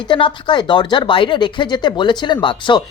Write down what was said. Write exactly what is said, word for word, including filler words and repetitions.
না থাকায় দরজার বাইরে রেখে যেতে বলেছিলেন বাক্স।